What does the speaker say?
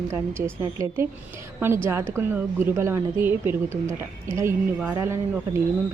కానీ చేసినట్లయితే మన జాతకంలో గురుబలం అనేది పెరుగుతుందట. ఇలా ఇన్ని వారాలని ఒక నియమం.